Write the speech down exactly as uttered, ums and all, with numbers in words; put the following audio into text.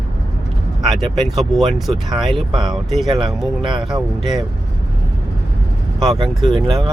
อาจจะเป็นขบวนสุดท้ายหรือเปล่าที่กำลังมุ่งหน้าเข้ากรุงเทพ พอกลางคืนแล้วก็